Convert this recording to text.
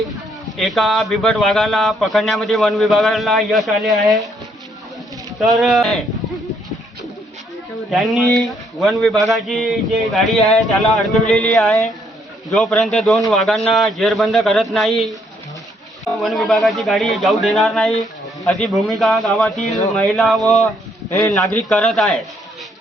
एका बिबट वाघाला पकडण्यामध्ये वन विभागाला यश आले आहे. तर त्यांनी वन विभागाची जी गाडी आहे त्याला अडकवलेली आहे. जोपर्यंत दोन वाघांना जेरबंद करत नाही, वन विभागाची गाडी जाऊ देणार नाही, अशी भूमिका गावातील महिला व हे नागरिक करत आहे.